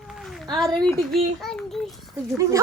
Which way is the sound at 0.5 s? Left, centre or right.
Centre.